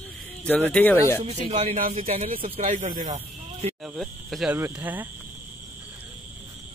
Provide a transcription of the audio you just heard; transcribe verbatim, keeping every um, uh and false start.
चलो ठीक है भैया। सुमित सिंधवानी नाम से चैनल है, सब्सक्राइब कर देना। प्रसाद बैठा है।